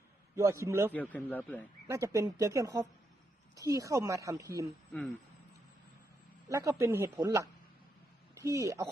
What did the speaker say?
โยอาคิมเลิฟ โยอาคิมเลิฟเลย น่าจะเป็นเจอร์เก้นคล็อปที่เข้ามาทำทีม และก็เป็นเหตุผลหลักที่เอา